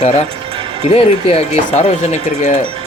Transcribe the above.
ಇದೇ ರೀತಿಯಾಗಿ ಸಾರ್ವಜನಿಕರಿಗೆ.